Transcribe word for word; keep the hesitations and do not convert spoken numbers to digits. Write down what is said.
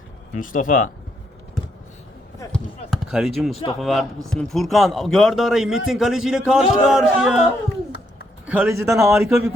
Mustafa. Kaleci Mustafa verdi pasını. Furkan gördü arayı. Metin kaleciyle karşı karşıya. Kaleciden harika bir